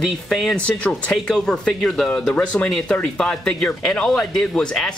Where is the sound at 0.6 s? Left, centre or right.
Centre.